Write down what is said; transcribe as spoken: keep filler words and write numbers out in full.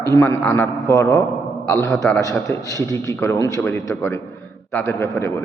ঈমান আনার পরও আল্লাহ তাআলার সাথে শিরিকি করে, অংশীদারিত্ব করে, তাদের ব্যাপারে বলে।